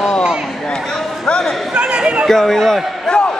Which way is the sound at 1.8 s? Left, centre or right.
Right.